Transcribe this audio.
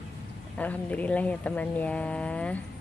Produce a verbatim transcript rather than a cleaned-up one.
Alhamdulillah ya teman ya.